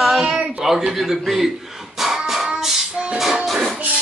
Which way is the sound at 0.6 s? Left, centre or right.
Centre.